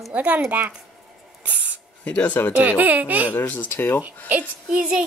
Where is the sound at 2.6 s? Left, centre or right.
Right.